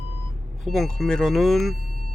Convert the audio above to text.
후방 카메라는.